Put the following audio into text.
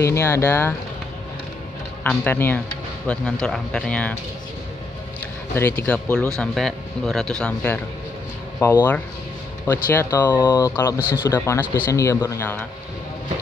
Ini ada ampernya, buat ngatur ampernya dari 30 sampai 200 ampere. Power OC atau kalau mesin sudah panas biasanya dia baru nyala.